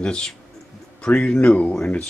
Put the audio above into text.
It's pretty new and it's